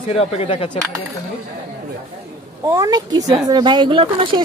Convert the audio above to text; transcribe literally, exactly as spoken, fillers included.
ছেড়ে আপনাকে দেখাচ্ছি, আপনাকে একটা মিনিট। অনেক কিছু আছে ভাই, এগুলোর কোনো শেষ।